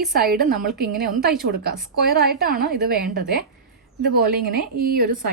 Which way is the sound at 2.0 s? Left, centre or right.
Right.